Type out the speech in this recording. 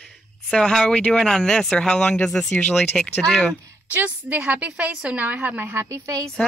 So how are we doing on this, or how long does this usually take to do? Just the happy face. So now I have my happy face.